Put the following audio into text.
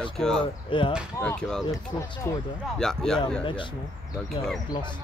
Dankjewel. Ja. Dankjewel. Je hebt goed gescoord, hè? Ja. Netjes, man. Dankjewel. Ja, klas.